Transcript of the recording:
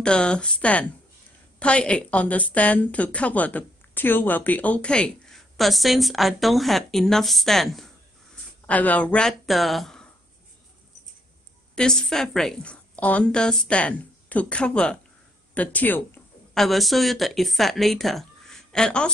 The stand. Tie it on the stand to cover the tube will be okay. But since I don't have enough stand, I will wrap this fabric on the stand to cover the tube. I will show you the effect later. And also